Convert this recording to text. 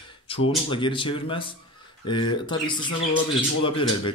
Çoğunlukla geri çevirmez. Tabi istisnalar olabilir mi? Olabilir elbette.